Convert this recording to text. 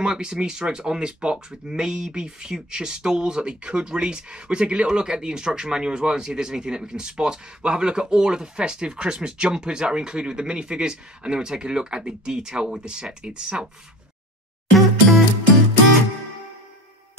Might be some Easter eggs on this box with maybe future stalls that they could release. We'll take a little look at the instruction manual as well and see if there's anything that we can spot. We'll have a look at all of the festive Christmas jumpers that are included with the minifigures, and then we'll take a look at the detail with the set itself.